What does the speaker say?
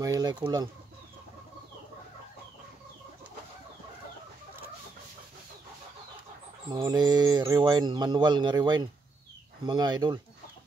May kulang. Mao ni rewind, manual nga rewind mga idol.